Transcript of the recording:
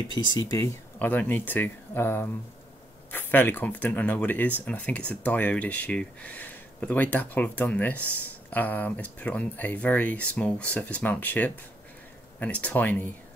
PCB. I don't need to. Fairly confident I know what it is, and I think it's a diode issue. But the way Dapol have done this is put it on a very small surface mount chip, and it's tiny.